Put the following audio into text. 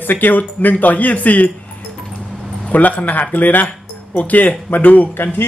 สเกล1:24คนละขนาดกันเลยนะโอเคมาดูกันที่